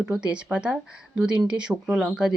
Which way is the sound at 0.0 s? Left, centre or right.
Centre.